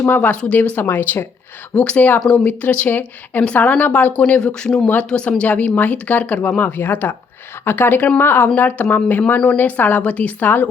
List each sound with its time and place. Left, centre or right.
0.1 s speech: left
0.8 s speech: left
1.7 s speech: left
4.1 s speech: centre